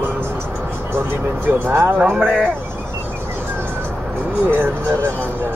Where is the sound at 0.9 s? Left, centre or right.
Right.